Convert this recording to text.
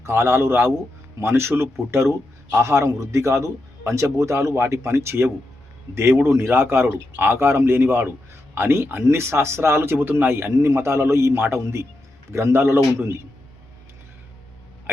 కాలాలు రావు, మనుషులు పుట్టరు, ఆహారం వృద్ధి కాదు, పంచభూతాలు వాటి పని చేయవు. దేవుడు నిరాకారుడు, ఆకారం లేనివాడు అని అన్ని శాస్త్రాలు చెబుతున్నాయి. అన్ని మతాలలో ఈ మాట ఉంది, గ్రంథాలలో ఉంటుంది.